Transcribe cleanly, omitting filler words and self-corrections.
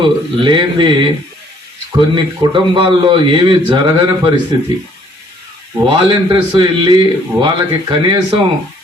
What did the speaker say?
లేనిది కొన్ని కుటుంబాల్లో ఏమీ జరగని పరిస్థితి. వాలంటీర్స్ వెళ్ళి వాళ్ళకి కనీసం.